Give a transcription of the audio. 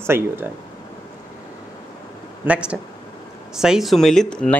सही हो जाएगा। नेक्स्ट है, सही सुमेलित।